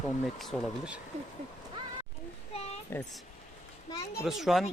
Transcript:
Onun etkisi olabilir. Evet. Burası şu an